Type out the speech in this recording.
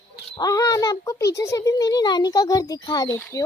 और हाँ, मैं आपको पीछे से भी मेरी नानी का घर दिखा देती हूँ।